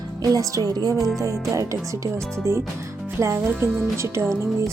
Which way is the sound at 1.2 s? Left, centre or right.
Right.